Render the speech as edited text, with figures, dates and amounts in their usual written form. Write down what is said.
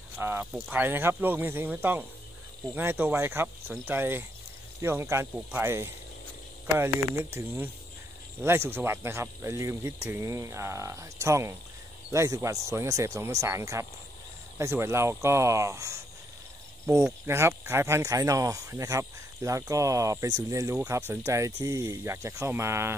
ปลูกไผ่นะครับโลกมีสิ่งไม่ต้องปลูกง่ายตัวไวครับ สนใจ เรื่องของการปลูกไผ่ ก็อย่าลืมนึกถึง ไร่สุขสวัสดิ์นะครับอย่าลืมคิดถึง ช่อง ไร่สุขสวัสดิ์สวนเกษตรผสมผสานครับ ไร่สุขสวัสดิ์เราก็ ปลูกนะครับ ขายพันธุ์ขายหนอนะครับ แล้วก็เป็นศูนย์เรียนรู้ครับ สนใจที่อยากจะเข้ามา